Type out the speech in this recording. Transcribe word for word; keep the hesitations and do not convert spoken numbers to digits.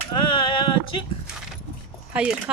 Aa, çık. Hayır.